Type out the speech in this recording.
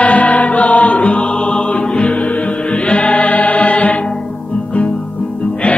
Doğru yürüyerek.